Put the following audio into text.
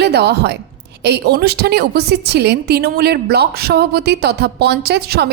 দেওয়া হয়। এই অনুষ্ঠানে উপস্থিত ছিলেন তৃণমূলের ব্লক সভাপতি তথা পঞ্চায়েত সমিতি।